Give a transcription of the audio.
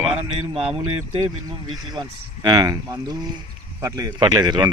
నేను మామూలుగా చెప్తే minimum weekly once మందు, ఫర్టిలైజర్. ఫర్టిలైజర్ రెండు.